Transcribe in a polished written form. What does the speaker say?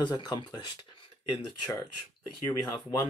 Has accomplished in the church. That here we have one